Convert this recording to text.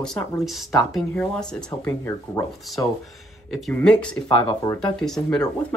It's not really stopping hair loss, it's helping hair growth. So if you mix a 5-alpha reductase inhibitor with